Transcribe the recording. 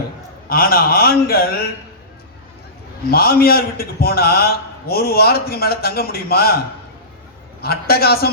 ஆனா ஆண்கள் மாமியார் வீட்டுக்கு போனா ஒரு வாரத்துக்கு மேல தங்க முடியுமா? அட்டகாசம்.